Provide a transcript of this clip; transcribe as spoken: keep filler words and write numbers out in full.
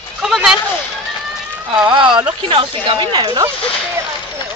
Come on then. Oh, look, he knows we're going now, look.